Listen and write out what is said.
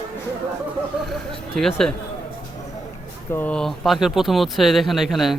ঠিক আছে। তো পার্কের প্রথম হচ্ছে দেখেন এখানে।